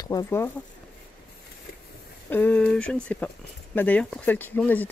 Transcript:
Trop à voir. Je ne sais pas. Bah d'ailleurs, pour celles qui l'ont, n'hésitez